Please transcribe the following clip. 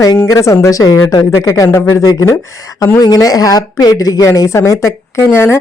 ഭയങ്കര സന്തോഷമായി കേട്ടോ ഇതൊക്കെ കണ്ടപ്പോഴത്തേക്കിനും. അമ്മു ഇങ്ങനെ ഹാപ്പി ആയിട്ടിരിക്കുകയാണ്. ഈ സമയത്തൊക്കെ ഞാൻ